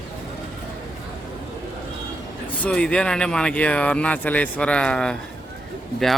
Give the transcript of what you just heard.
So ఇదేనండి మనకి అరుణాచలేశ్వర.